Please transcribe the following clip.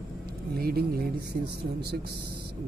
Leading ladies since 2006.